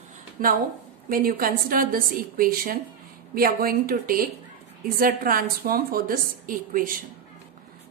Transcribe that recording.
Now when you consider this equation, we are going to take Z transform for this equation.